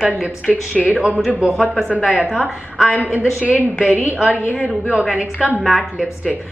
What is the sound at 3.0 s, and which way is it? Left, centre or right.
A woman's voice, right.